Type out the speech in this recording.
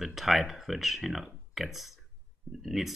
The type which, you know, needs